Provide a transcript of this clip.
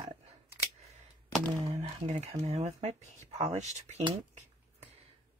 And then I'm going to come in with my polished pink.